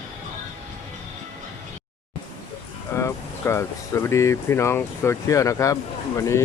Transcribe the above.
ครับก็สวัสดีพี่น้องโซเชียลนะครับ วันนี้